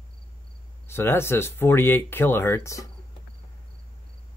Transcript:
So that says 48 kilohertz.